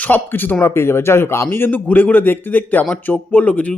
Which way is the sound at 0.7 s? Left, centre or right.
Left.